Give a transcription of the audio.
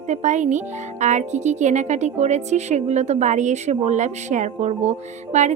পাইনি। আর কি কি কেনাকাটি করেছি সেগুলো তো বাড়ি এসে বললাম শেয়ার করব। বাড়ি।